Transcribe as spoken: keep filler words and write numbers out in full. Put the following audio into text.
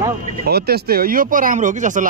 हो त्यस्तै हो, यो पो राम्रो हो कि जस्तो।